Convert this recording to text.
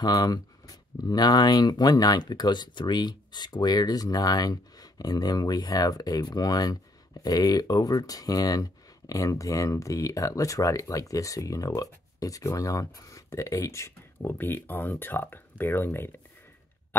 Become 9, 1/9, because 3 squared is 9, and then we have a 1, a over 10, and then the, let's write it like this so you know what is going on. The h will be on top. Barely made it.